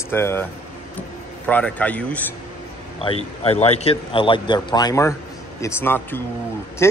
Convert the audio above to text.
The product I use. I like it. I like their primer. It's not too thick.